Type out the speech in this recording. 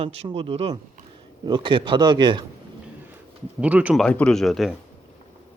친구들은 이렇게 바닥에 물을 좀 많이 뿌려줘야 돼.